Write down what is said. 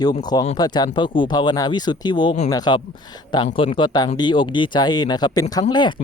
โยมของพระอาจารย์พระครูภาวนาวิสุทธิวงศ์นะครับ ต่างคนก็ต่างดีอกดีใจนะครับ เป็นครั้งแรก